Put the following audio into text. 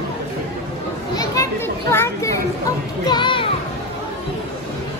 Look at the dragon up there.